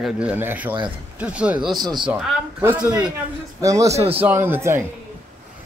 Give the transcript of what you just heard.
Gonna do the national anthem. Just listen to the song. I'm coming. I'm just Then listen to the song and the thing.